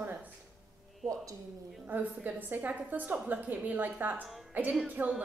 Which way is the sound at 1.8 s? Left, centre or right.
Right.